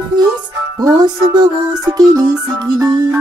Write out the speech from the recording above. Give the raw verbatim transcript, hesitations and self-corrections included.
Вниз, бросы, бросы, гили, гили.